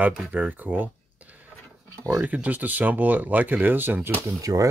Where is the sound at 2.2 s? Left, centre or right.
Right.